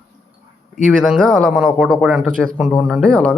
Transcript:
ఈ విధంగా అలా మనం ఒకటి ఒకటి ఎంటర్ చేసుకుంటూ ఉండండి. అలాగా.